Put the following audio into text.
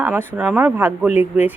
আমার সোনামার ভাগ্য লিখবে।